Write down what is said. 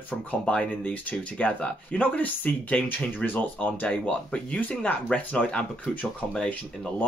From combining these two together. You're not going to see game-changing results on day one, but using that retinoid and Bakuchiol combination in the long